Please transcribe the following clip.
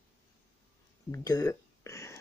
2.